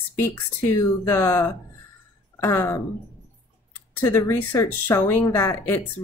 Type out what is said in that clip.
Speaks to the research showing that it's